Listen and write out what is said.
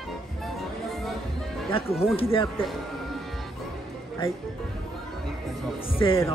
ヤク本気でやって。はい。せーの。